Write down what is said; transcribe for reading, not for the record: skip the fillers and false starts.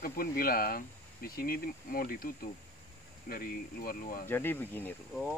Kebun bilang di sini mau ditutup dari luar-luar. Jadi begini, Ru.